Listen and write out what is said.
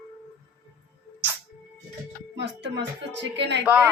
మస్తు మస్తు చికెన్ అయితే.